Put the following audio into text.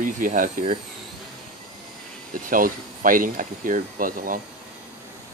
We have here. The tail's fighting. I can hear it buzz along.